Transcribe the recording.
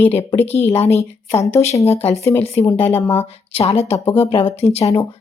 మీరెప్పటికీ ఇలానే సంతోషంగా కలిసిమెలిసి ఉండాలమ్మా. చాలా తప్పుగా ప్రవర్తించాను.